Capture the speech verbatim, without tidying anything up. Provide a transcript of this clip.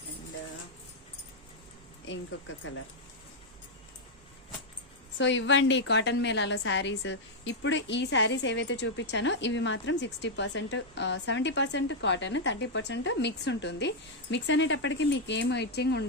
And ఇంకొక colour. So ఇవ్వండి cotton మేళాలో saris. ఇప్పుడు ఈ శారీస్ ఏవైతే చూపించానో ఇవి మాత్రం sixty percent seventy percent cotton, thirty percent mix ఉంటుంది. మిక్స్ అనేటప్పటికి మీకు ఏం ఇచ్చింగ్.